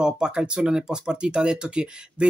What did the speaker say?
Calzona nel post partita ha detto che vede